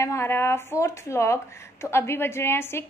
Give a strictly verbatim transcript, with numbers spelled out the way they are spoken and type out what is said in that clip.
हमारा fourth vlog. तो अभी बज रहे हैं सिक्स।